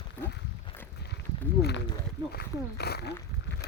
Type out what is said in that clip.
Huh? You won't right? No. Huh?